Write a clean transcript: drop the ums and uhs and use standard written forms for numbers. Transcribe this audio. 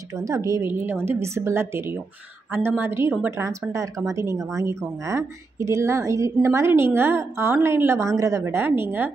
வந்து அப்படியே வெளியில் வந்து விசிபிளாக தெரியும். அந்த மாதிரி ரொம்ப டிரான்ஸ்பரண்ட்டாக இருக்க மாதிரி நீங்கள் வாங்கிக்கோங்க. இதெல்லாம் இந்த மாதிரி நீங்கள் ஆன்லைனில் வாங்குறத விட நீங்கள்.